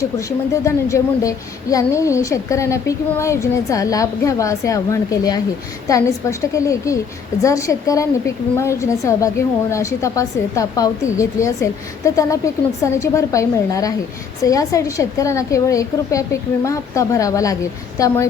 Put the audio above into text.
कृषीमंत्री धनंजय मुंडे यांनीही शेतकऱ्यांना पीक विमा योजनेचा लाभ घ्यावा असे आवाहन केले आहे. त्यांनी स्पष्ट केले की जर शेतकऱ्यांनी पीक विमा योजनेत सहभागी होऊन अशी पावती घेतली असेल तर त्यांना पीक नुकसानीची भरपाई मिळणार आहे. यासाठी शेतकऱ्यांना केवळ 1 रुपया पीक विमा हप्ता भरावा लागेल. त्यामुळे.